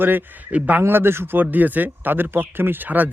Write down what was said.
করে এই বাংলাদেশ উপহার দিয়েছে, তাদের পক্ষে আমি সারা।